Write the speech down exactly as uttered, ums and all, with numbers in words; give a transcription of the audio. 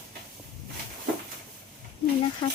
นี่นะคะ